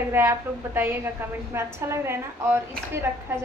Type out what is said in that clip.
लग रहा है आप लोग बताइएगा कमेंट में, अच्छा लग रहा है ना। और इस पर रखा।